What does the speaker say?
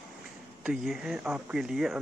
तो ये है आपके लिए।